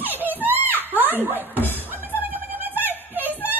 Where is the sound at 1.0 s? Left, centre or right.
Right.